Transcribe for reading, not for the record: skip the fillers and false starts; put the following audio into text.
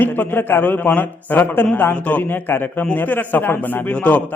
પત્રકારોએ પણ રક્તનું દાન કરીને કાર્યક્રમને સફળ બનાવ્યો હતો.